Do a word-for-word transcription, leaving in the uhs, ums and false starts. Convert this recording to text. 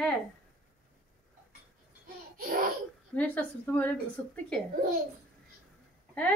He. Güneş de sırtımı öyle bir ısıttı ki. He.